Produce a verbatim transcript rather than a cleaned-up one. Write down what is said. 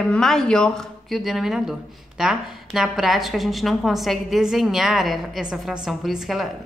Maior que o denominador, tá? Na prática, a gente não consegue desenhar essa fração, por isso que ela,